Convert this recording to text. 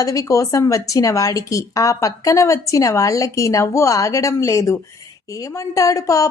పదవి కోసం వచ్చిన వాడికి, ఆ పక్కన వచ్చిన వాళ్ళకి నవ్వు ఆగడం లేదు. ఏమంటాడు?